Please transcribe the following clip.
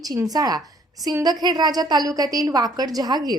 चिंचाळा, सिंदखेड राजा तालुक्यातील वाकड जहागीर.